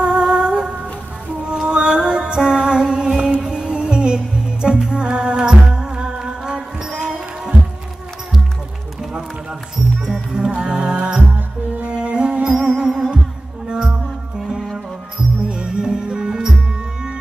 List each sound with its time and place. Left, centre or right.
0.0 s music: right
10.0 s music: centre
11.3 s music: right
11.9 s music: right
12.5 s music: centre
15.4 s music: right